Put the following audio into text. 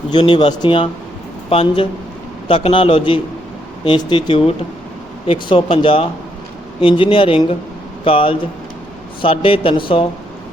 یونیورسٹیاں، 5 technology institute, 150 engineering college, 350۔